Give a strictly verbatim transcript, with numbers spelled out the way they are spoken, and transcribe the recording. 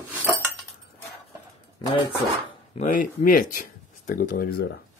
No i co? No i miedź z tego telewizora.